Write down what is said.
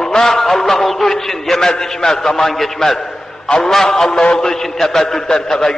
Allah, Allah olduğu için yemez içmez, zaman geçmez. Allah, Allah olduğu için tebeddülden, tegayyürden.